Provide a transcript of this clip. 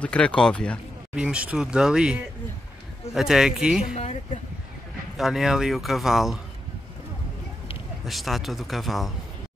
De Cracóvia. Vimos tudo dali até aqui. Olhem ali o cavalo. A estátua do cavalo.